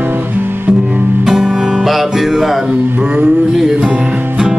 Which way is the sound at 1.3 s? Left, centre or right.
Centre.